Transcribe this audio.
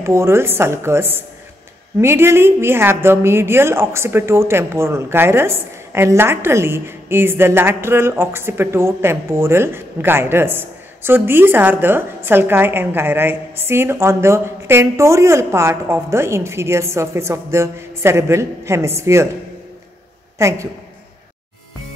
Temporal sulcus. Medially we have the medial occipitotemporal gyrus and laterally is the lateral occipitotemporal gyrus. So these are the sulci and gyri seen on the tentorial part of the inferior surface of the cerebral hemisphere. Thank you.